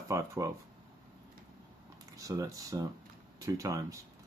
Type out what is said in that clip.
512. So that's 2 times.